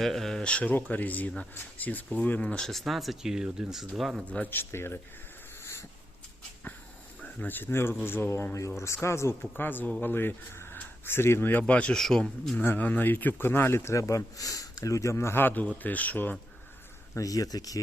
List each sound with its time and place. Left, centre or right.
0.0 s speech: centre
0.4 s speech: centre
2.6 s speech: centre
4.3 s a man's voice: left
7.2 s a man's voice: left
9.4 s speech: left
11.6 s speech: centre
11.9 s speech: centre
12.7 s a man's voice: left
17.2 s speech: left